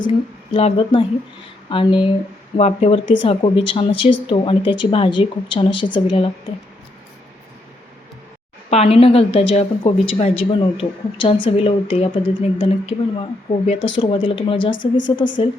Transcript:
लागत नाही आणि वाफेवरतीच हा कोबी छान शिजतो आणि त्याची भाजी खूप छान अशी चवीला लागते. पाणी न घालता जे आपण कोबीची भाजी बनवतो खूप छान चवीला होते. या पद्धतीने एकदा नक्की बनवा. कोबी आता सुरुवातीला तुम्हाला जास्त दिसत असेल.